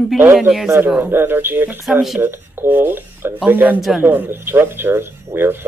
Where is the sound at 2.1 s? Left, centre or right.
Right.